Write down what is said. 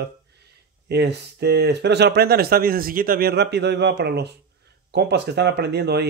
Espero se lo aprendan, está bien sencillita, bien rápido. Ahí va para los compas que están aprendiendo ahí.